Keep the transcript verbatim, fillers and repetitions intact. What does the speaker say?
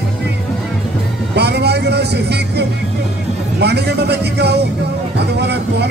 ഭാരവാഹികളെ ഷെഫീഖും മണികണ്ഠ തെക്കിക്കാവും അതുപോലെ.